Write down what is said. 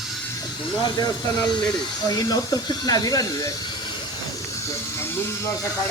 ಕುಮಾರ ದೇವಸ್ಥಾನ ಅಲ್ಲಿ ನಡಿ. ಇನ್ನು 10 ವರ್ಷಕ್ಕೆ ನಾವಿರೋದಿಲ್ಲ. ಮುಂದಿನ ವರ್ಷ.